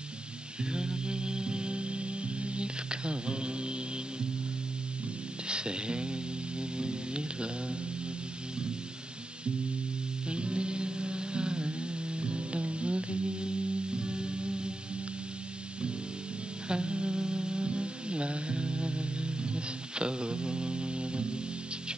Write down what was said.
You've come to say you love me. I don't believe. How am I supposed to